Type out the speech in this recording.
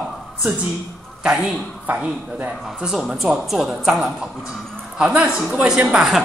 刺激、感应、反应，对不对？好，这是我们做的蟑螂跑步机。好，那请各位先把。